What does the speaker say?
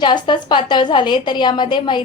जास्तच पातळ झाले तर यामध्ये मैदा.